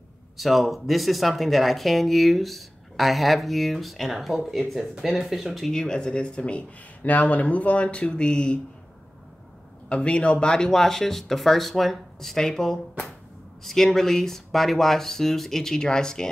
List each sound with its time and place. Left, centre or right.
0.4 s speech: centre
5.7 s speech: centre
9.8 s speech: centre